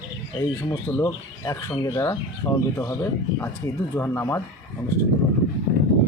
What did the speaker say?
এই সমস্ত লোক একসঙ্গে তারা সমবেতভাবে আজকে ঈদুজ্জোহার নামাজ অনুষ্ঠিত হল।